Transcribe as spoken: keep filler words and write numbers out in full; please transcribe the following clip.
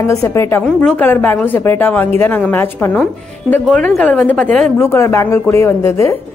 Bangle செப்பரேட்டாகவும் blue colour bangle செப்பரேட்டாக வாங்கி தான் நாங்கள் மேட்ச் பண்ணோம். இந்த கோல்டன் கலர் வந்து பார்த்தீங்கன்னா blue colour bangle கூடயே வந்தது.